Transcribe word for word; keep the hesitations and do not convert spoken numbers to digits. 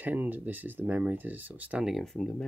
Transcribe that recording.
Pretend this is the memory, this is sort of standing in from the memory.